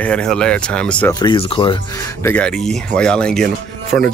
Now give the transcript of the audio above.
Had in here last time, except for these, of course. They got E. Why y'all ain't getting them? From the